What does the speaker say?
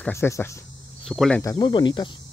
Estas suculentas, muy bonitas.